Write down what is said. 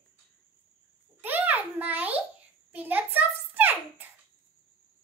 They are my pillars of strength.